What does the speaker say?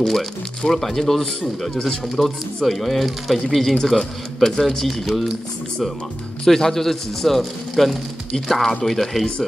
多哎，除了板件都是素的，就是全部都紫色以外，因为毕竟这个本身的机体就是紫色嘛，所以它就是紫色跟一大堆的黑色。